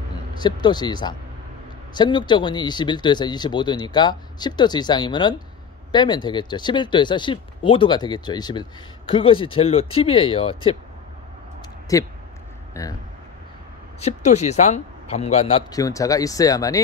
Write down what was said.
10도씨 이상. 생육조건이 21도에서 25도니까 10도씨 이상이면은 빼면 되겠죠. 11도에서 15도가 되겠죠. 21. 그것이 제일로 팁이에요. 팁. 팁. 10도씨 이상 밤과 낮 기온차가 있어야만이.